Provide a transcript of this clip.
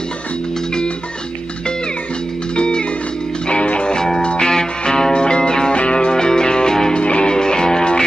(no speech)